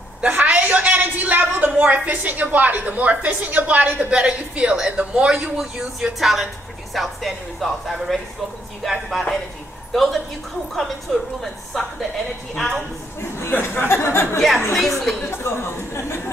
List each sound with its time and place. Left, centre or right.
0.2 s a sound: right
1.8 s a woman's voice: right
5.3 s a woman's voice: centre
13.4 s speech: left
14.7 s a woman's voice: centre
15.2 s speech: left